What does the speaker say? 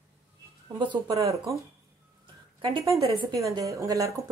ரொம்ப சூப்பராக இருக்கும். கண்டிப்பாக இந்த ரெசிபி வந்து உங்கள் எல்லாருக்கும்.